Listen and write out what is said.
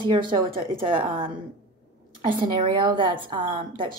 Here, so it's a scenario that's